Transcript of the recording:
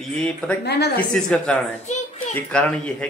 ये पता किस चीज का कारण है? ये कारण ये है।